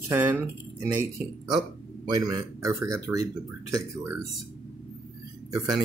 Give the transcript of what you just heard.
10 and 18. Oh, wait a minute. I forgot to read the particulars. If any.